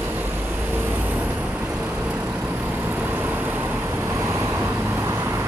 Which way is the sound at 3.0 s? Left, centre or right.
Right.